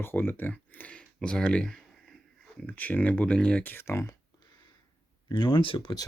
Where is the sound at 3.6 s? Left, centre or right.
Left.